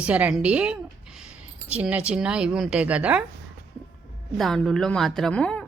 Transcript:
చేశారండి. చిన్న చిన్న ఇవి ఉంటాయి కదా, దానిలో మాత్రము.